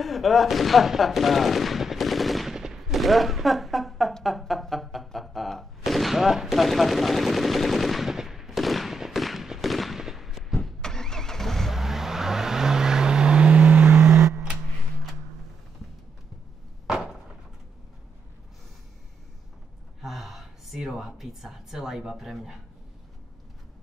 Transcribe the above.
Syrová pizza, celá iba pre mňa.